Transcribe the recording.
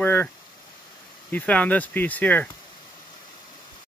Where he found this piece here.